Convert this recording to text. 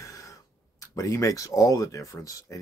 But he makes all the difference, and